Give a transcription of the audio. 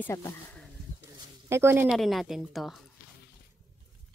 Isa pa. Ay, kunin na rin natin to.